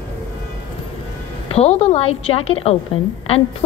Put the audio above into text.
Pull the life jacket open and